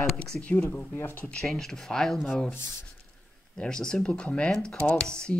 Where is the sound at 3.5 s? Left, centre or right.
Centre.